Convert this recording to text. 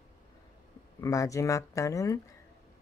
마지막 단은